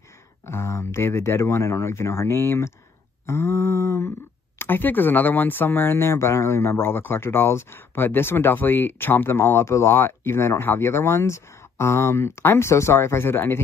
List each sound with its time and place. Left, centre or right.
0.5 s speech: left
4.6 s speech: left